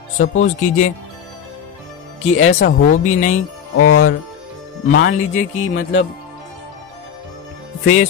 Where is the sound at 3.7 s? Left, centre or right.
Left.